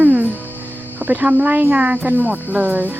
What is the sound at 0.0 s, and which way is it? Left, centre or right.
Music, right.